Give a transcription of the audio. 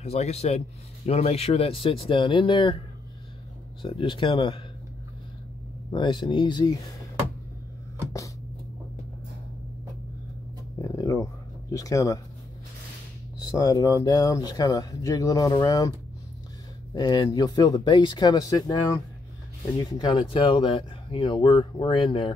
Is, like I said, you want to make sure that sits down in there. So just kind of nice and easy. And it'll just kind of slide it on down, just kind of jiggle it on around. And you'll feel the base kind of sit down, and you can kind of tell that, you know, we're in there.